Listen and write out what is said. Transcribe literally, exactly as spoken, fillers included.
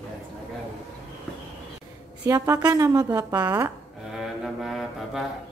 Ya, silakan. Siapakah nama Bapak? Uh, nama Bapak.